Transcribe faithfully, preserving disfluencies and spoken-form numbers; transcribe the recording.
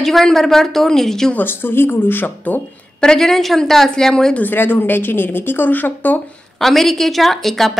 सजीवांबरोबर तो निर्जीव वस्तूही गिळू शकतो. प्रजनन क्षमता असल्यामुळे दुसऱ्या धोंड्याची निर्मिती करू शकतो. अमेरिकेच्या एका.